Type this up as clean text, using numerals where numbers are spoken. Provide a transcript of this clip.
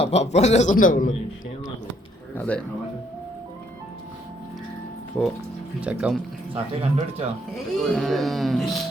അപ്പൊ അപ്പോഴാണ് രസം ഉണ്ടാവുള്ളൂ. അതെ, അപ്പോ ചക്കം കണ്ടുപിടിച്ചോ? ഉം.